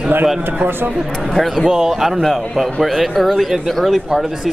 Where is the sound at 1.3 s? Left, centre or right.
Centre.